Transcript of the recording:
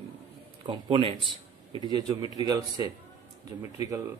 components, it is a geometrical shape, geometrical.